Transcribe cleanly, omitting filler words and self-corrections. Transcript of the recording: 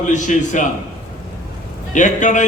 చేశాను. ఎక్కడ.